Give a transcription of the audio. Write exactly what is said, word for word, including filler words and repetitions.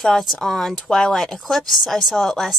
Thoughts on Twilight Eclipse. I saw it last